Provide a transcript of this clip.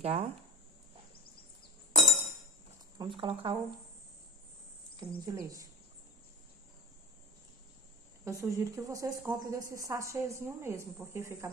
Vamos colocar o creme de leite. Eu sugiro que vocês comprem desse sachêzinho mesmo, porque fica